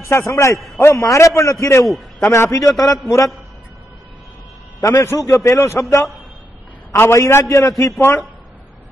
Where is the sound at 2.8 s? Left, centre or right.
Left.